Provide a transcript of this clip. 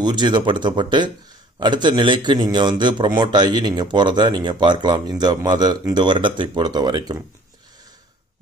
ஊர்ஜிதப்படுத்தப்பட்டு அடுத்த நிலைக்கு நீங்கள் வந்து ப்ரொமோட் ஆகி நீங்கள் போகிறத நீங்கள் பார்க்கலாம் இந்த வருடத்தை பொறுத்த வரைக்கும்.